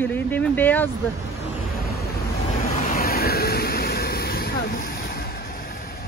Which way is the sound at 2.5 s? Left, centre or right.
Left.